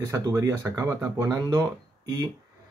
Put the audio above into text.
Esa tubería se acaba taponando y